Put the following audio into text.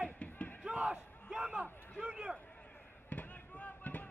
Josh Gamma Jr.